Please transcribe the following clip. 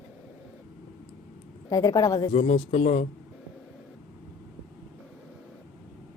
রাতের কটা বাজে? জানাস কালা?